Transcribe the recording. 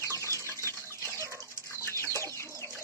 (no speech)